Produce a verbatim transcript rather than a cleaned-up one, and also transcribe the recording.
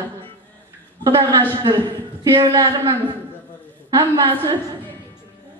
Xudoga shukr, kuyovlarim ham hammasi.